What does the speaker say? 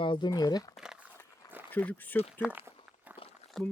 Aldığım yere çocuk söktü.